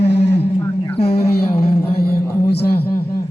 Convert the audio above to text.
ကိုရီးယားဝန်သားရဲ့ကိုစား။